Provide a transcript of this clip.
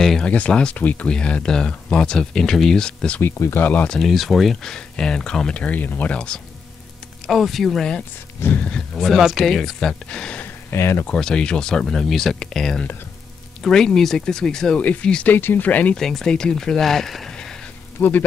I guess last week we had lots of interviews. This week we've got lots of news for you and commentary and what else? Oh, a few rants. Some What else can you updates. expect? And, of course, our usual assortment of music and great music this week. So if you stay tuned for anything, stay tuned for that. We'll be back.